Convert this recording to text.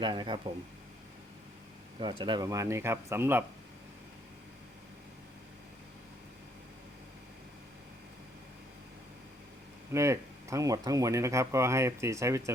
ได้นะครับผม ก็จะได้ประมาณนี้ครับสำหรับ เลขทั้งหมดทั้งมวลนี้นะครับ ก็ให้ FC ใช้วิจาร